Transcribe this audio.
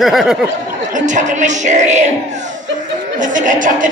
I'm tucking my shirt in. I think I tucked it.